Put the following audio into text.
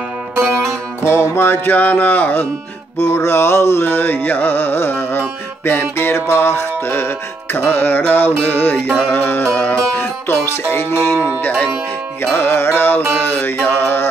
Koma canan buralıyam, ben bir bahtı karalıyam, dost elinden yaralıyam.